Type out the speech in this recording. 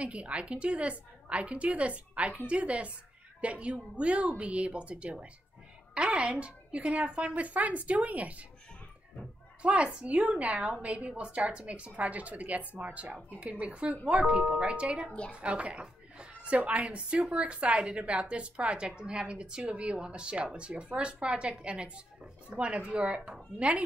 Thinking, I can do this, I can do this, I can do this, that you will be able to do it. And you can have fun with friends doing it. Plus, you now maybe will start to make some projects for the Get Smart Show. You can recruit more people, right, Jada? Yeah. Okay. So I am super excited about this project and having the two of you on the show. It's your first project, and it's one of your many